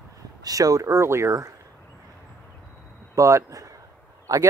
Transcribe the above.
showed earlier, but I guess.